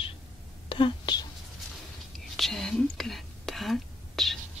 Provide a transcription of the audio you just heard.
Touch your chin. Gonna touch.